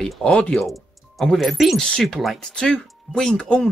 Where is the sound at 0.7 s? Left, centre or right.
Centre.